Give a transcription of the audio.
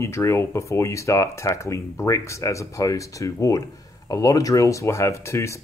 Your drill before you start tackling bricks as opposed to wood. A lot of drills will have two